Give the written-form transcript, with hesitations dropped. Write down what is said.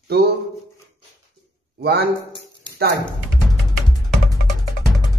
2, 1, start.